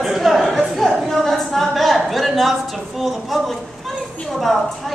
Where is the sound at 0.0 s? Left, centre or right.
Centre.